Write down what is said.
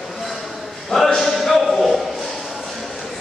Pershing Goforth.